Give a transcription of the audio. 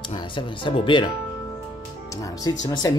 Ah, isso é bobeira. Ah, não sei disso não, isso é